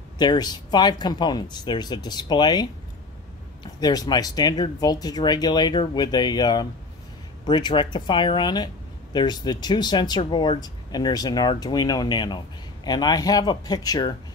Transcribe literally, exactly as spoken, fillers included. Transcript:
There's five components. There's a display. There's my standard voltage regulator with a um, bridge rectifier on it. There's the two sensor boards, and there's an Arduino Nano. And I have a picture.